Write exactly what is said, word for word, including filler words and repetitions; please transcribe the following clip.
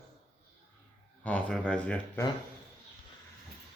Hazır vəziyyətdə.